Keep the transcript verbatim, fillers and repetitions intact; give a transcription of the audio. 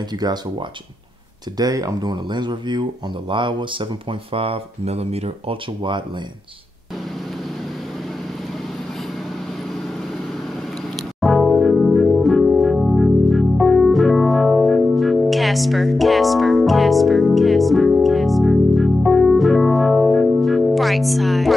Thank you guys for watching. Today I'm doing a lens review on the Laowa seven point five millimeter ultra wide lens. Casper, Casper, Casper, Casper, Casper. Brightside.